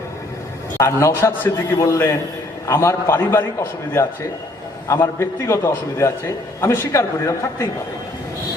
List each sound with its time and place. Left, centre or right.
0.8 s a man's voice: left